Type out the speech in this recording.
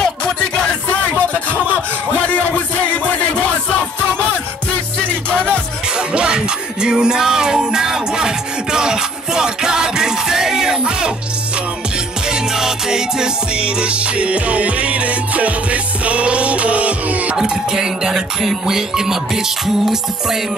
What they gotta say about the come up? Why they always hating when they want something from us? Big city run us. What you know now? What the fuck I've been saying? Oh. Some been waiting all day to see this shit. Don't wait until it's over. With the gang that I came with, and my bitch too, it's the flame.